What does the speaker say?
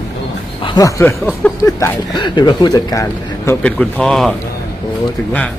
อ๋อ ตายแล้วนึกว่าผู้จัดการเป็นคุณพ่อ โอ้ถึงว่า